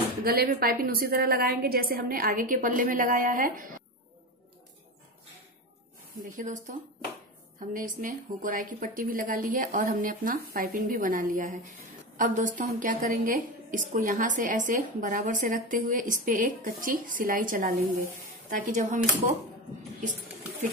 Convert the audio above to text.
गले में पाइपिंग उसी तरह लगाएंगे जैसे हमने आगे के पल्ले में लगाया है। देखिए दोस्तों, हमने इसमें हुक और आई की पट्टी भी लगा ली है और हमने अपना पाइपिंग भी बना लिया है। अब दोस्तों हम क्या करेंगे, इसको यहाँ से ऐसे बराबर से रखते हुए इस पे एक कच्ची सिलाई चला लेंगे, ताकि जब हम इसको इस